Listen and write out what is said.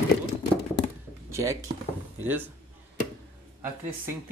Check, beleza? Acrescentem.